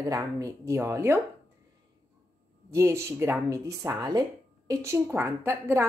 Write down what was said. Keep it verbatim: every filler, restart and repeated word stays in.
Grammi di olio, dieci grammi di sale e cinquanta grammi.